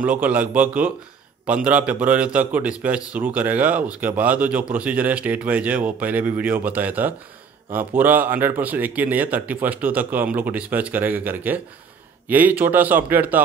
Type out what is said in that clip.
हम लोग को लगभग 15 फरवरी तक को डिस्पैच शुरू करेगा। उसके बाद जो प्रोसीजर है स्टेट वाइज है, वो पहले भी वीडियो बताया था। पूरा 100% यकीन नहीं है, 31 तक हम लोग को डिस्पैच करेगा करके। यही छोटा सा अपडेट था।